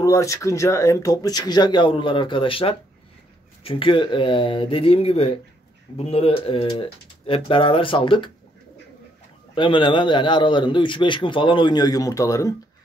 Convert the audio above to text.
Yavrular çıkınca hem toplu çıkacak yavrular arkadaşlar. Çünkü dediğim gibi bunları hep beraber saldık. Hemen hemen yani aralarında 3-5 gün falan oynuyor yumurtaların.